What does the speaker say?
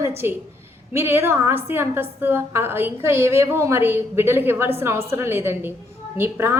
చెయ్యి. మీరు ఏదో ఆస్తి అంతస్తు ఇంకా ఏవేవో మరి బిడ్డలకి ఇవ్వాల్సిన అవసరం లేదండి. నీ